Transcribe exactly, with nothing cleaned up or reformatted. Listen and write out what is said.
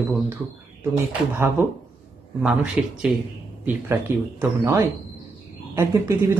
বন্ধু, তুমি একটু ভাবো, মানুষের চেয়ে পিঁপড়া কি উত্তম নয়? একদিন পৃথিবী।